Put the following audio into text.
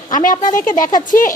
আমি আপনাদেরকে দেখাচ্ছি।